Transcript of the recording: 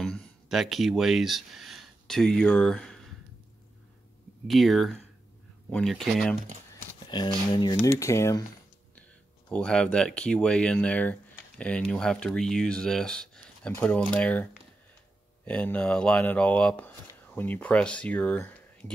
That keyways to your gear on your cam, and then your new cam will have that keyway in there, and you'll have to reuse this and put it on there and line it all up when you press your